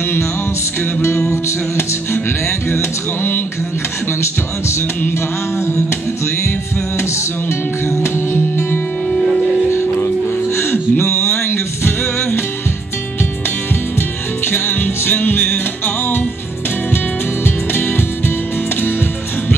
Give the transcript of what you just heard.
Ausgeblutet, leer getrunken, mein Stolz in Wahrheit tief versunken. Nur ein Gefühl keimt in mir auf.